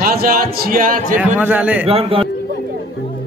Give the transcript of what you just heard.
खाजा चिया जे पनि मजाले। ग्रहण।